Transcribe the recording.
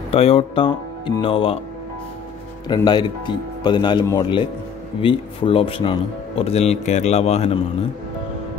Toyota Innova 2014 model, V full ഓപ്ഷനാണ്. Original Kerala വാഹനമാണ്.